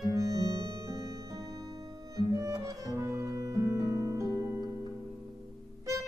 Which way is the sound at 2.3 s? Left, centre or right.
Right.